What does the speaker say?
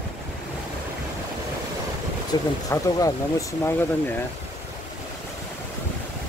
지금 파도가 너무 심하거든요.